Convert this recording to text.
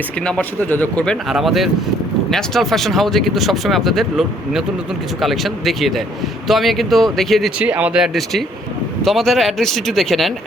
Screen number সাথে যোগাযোগ করবেন। আর আমাদের ন্যাশনাল ফ্যাশন হাউসে কিন্তু সবসময় আপনাদের নতুন নতুন কিছু কালেকশন দেখিয়ে দেয়। তো আমি কিন্তু দেখিয়ে দিচ্ছি আমাদের অ্যাড্রেসটি। তো আমাদের অ্যাড্রেসটি একটু দেখে নেন।